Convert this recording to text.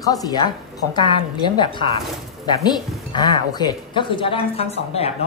ข้อเสียของการเลี้ยงแบบถาดแบบนี้โอเค ก็คือจะได้ทั้งสองแบบเนาะ